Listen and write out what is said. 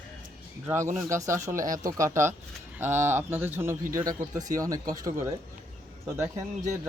ড্রাগনের গাছে আসলে এত কাটা, আপনাদের জন্য ভিডিওটা করতেছি অনেক কষ্ট করে। তো দেখেন যে।